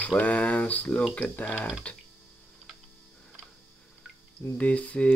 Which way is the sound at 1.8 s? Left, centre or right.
Left.